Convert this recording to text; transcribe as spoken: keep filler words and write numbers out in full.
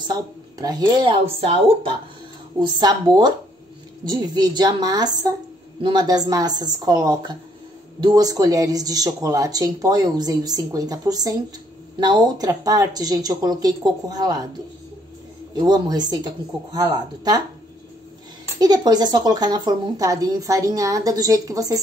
Para realçar, opa, o sabor. Divide a massa. Numa das massas coloca duas colheres de chocolate em pó, eu usei os cinquenta por cento. Na outra parte, gente, eu coloquei coco ralado. Eu amo receita com coco ralado, tá? E depois é só colocar na forma untada e enfarinhada do jeito que vocês